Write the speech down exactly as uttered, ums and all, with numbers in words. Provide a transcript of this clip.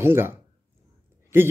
चाहूँगा। कि।